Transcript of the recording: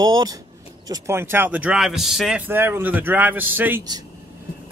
Board. Just point out the driver's safe there under the driver's seat.